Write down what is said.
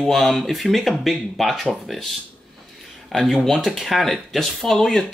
If you make a big batch of this and you want to can it, just follow your